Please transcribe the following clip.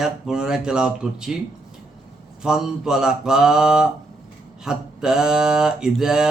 পুনরায় তেলাওয়াত করছি। ফানতালাকা হাত্তা ইযা।